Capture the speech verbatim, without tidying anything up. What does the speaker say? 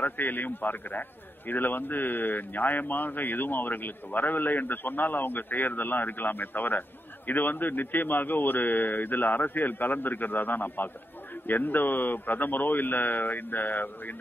அரசியலையும் பார்க்கிறேன். இதுல வந்து நியாயமாக எதுவும் அவர்களுக்கு வரவில்லை என்று சொன்னால் அவங்க செய்யறதெல்லாம் இருக்கலாமே தவிர, இது வந்து நிச்சயமாக ஒரு இதுல அரசியல் கலந்திருக்கிறதா தான் நான் பார்க்கிறேன். எந்த பிரதமரோ இல்ல இந்த இந்த.